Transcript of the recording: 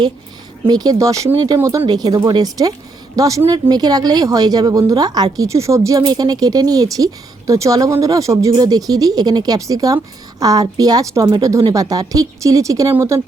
মেখে 10 মিনিটের মতন রেখে দেবো রেস্টে। 10 মিনিট মেখে রাখলেই হয়ে যাবে বন্ধুরা। আর কিছু সবজি আমি এখানে কেটে নিয়েছি। তো চলো বন্ধুরা, সবজিগুলো দেখিয়ে দিই। এখানে ক্যাপসিকাম আর পেঁয়াজ, টমেটো, ধনেপাতা, ঠিক চিলি চিকেনের মতন।